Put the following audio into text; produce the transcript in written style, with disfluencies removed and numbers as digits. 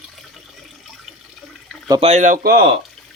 ต่อไปเราก็